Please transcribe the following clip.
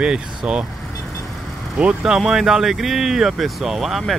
Vê só o tamanho da alegria, pessoal. A melhor.